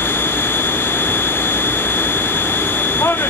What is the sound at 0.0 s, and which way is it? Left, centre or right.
Vehicle, left.